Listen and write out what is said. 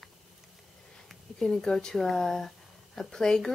You're going to go to a playgroup.